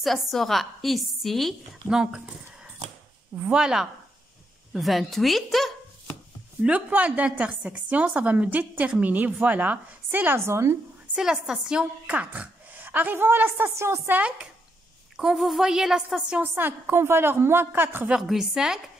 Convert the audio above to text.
Ça sera ici. Donc, voilà, 28. Le point d'intersection, ça va me déterminer, voilà, c'est la zone, c'est la station 4. Arrivons à la station 5. Quand vous voyez la station 5 comme valeur moins 4,5,